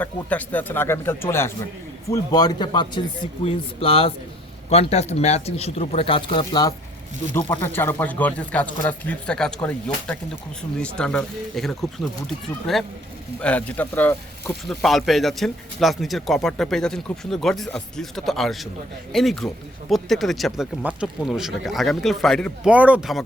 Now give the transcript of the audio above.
করতে আসতে যাচ্ছেন, আগামীকাল চলে আসবেন। ফুল বডিতে পাচ্ছেন sequence plus contrast matching সুতোর উপরে কাজ করা, প্লাস দোপাট্টার চারপাশ গর্জেস কাজ করা, স্লিভসটা কাজ করা, ইয়োকটা কিন্তু খুব সুন্দর স্ট্যান্ডার্ড। এখানে খুব সুন্দর বুটিক্সের উপরে যেটা আপনারা খুব সুন্দর পাল পেয়ে যাচ্ছেন, প্লাস নিচের কপারটা পেয়ে যাচ্ছেন খুব সুন্দর গর্জেস, আর স্লিভসটা তো আর সুন্দর। এনি গ্রোথ প্রত্যেকটা দিচ্ছি আপনাদেরকে মাত্র 1500 টাকা। আগামীকাল ফ্রাইডের বড় ধামাকা।